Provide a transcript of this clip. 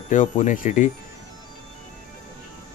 सकते हो पुणे सिटी।